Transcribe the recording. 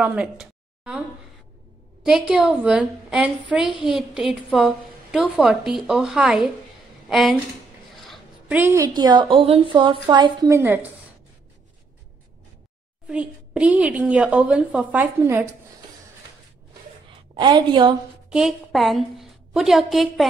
From it. Now take your oven and preheat it for 240 or high and preheat your oven for 5 minutes. Preheating your oven for 5 minutes, add your cake pan. Put your cake pan.